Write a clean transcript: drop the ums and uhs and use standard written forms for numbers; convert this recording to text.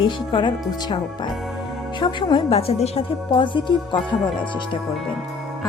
বেশি করার উৎসাহ পায়। সবসময় বাচ্চাদের সাথে পজিটিভ কথা বলার চেষ্টা করবেন।